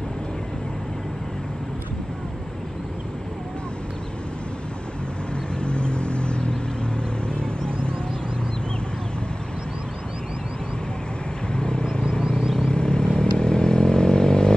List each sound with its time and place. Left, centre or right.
5.6 s vehicle: left
11.5 s vehicle: left